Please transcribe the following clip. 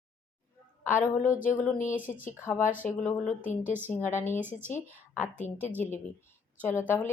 আর হলো যেগুলো নিয়ে এসেছি খাবার, সেগুলো হলো 3টে সিঙ্গাড়া নিয়ে এসেছি আর 3টে জিলিপি। চলো তাহলে।